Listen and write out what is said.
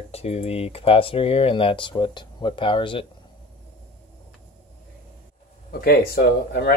To the capacitor here, and that's what powers it. Okay, so I'm running.